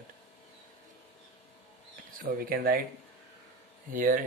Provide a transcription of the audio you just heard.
So we can write here.